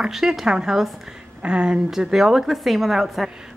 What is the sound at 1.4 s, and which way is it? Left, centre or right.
Speech, right.